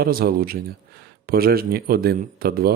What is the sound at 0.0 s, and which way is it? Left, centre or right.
A man's voice, right.